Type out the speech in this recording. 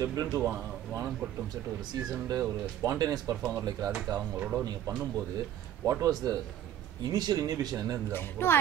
Stepped into வானம் கொட்டும் set, ஒரு சீசன்டு, ஒரு spontaneous performer like Radhika அவங்களோட நீங்கள் பண்ணும்போது, what was the initial inhibition? என்ன இருந்தது அவங்க? No.